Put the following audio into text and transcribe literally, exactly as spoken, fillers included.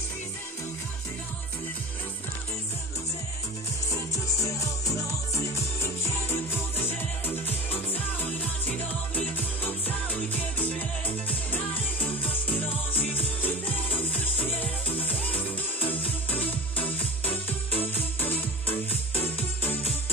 Śpij ze mną każdej nocy, rozmawiaj ze mną dzień. Chcę czuć cię o północy i kiedy budzę się, pocałuj na dzień dobry, pocałuj kiedy śpię. Na rękach masz mnie nosić, czy tego chcesz czy nie?